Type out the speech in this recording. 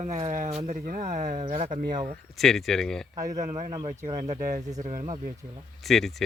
வந்துடுச்சுன்னா விலை கம்மியாகும். சரி சரிங்க. அதுக்கு தகுந்த மாதிரி நம்ம வச்சுக்கலாம். எந்த சீசன் வேணுமோ அப்படி வச்சுக்கலாம். சரி சரி.